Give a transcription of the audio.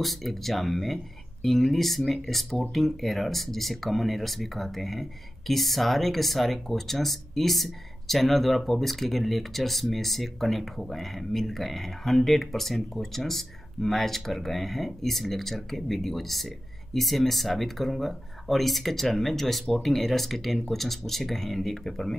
उस एग्जाम में इंग्लिश में स्पोर्टिंग एरर्स, जिसे कॉमन एरर्स भी कहते हैं, कि सारे के सारे क्वेश्चंस इस चैनल द्वारा पब्लिश किए गए लेक्चर्स में से कनेक्ट हो गए हैं, मिल गए हैं। 100% क्वेश्चंस मैच कर गए हैं इस लेक्चर के वीडियोज से। इसे मैं साबित करूंगा। और इसके चरण में जो स्पोर्टिंग एरर्स के 10 क्वेश्चंस पूछे गए हैं एनडीए के पेपर में।